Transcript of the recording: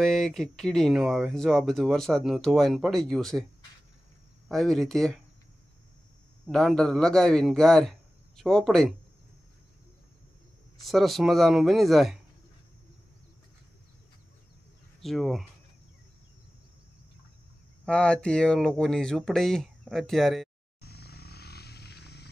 કે કીડી ન આવે. જો આ બધું વરસાદનું ધોવાઈને પડી ગયું છે. આવી રીતે દાંડર લગાવીને ગાર ચોપડીને સરસ મજાનું બની જાય. જુઓ, આ હતી એ લોકોની ઝૂંપડી અત્યારે.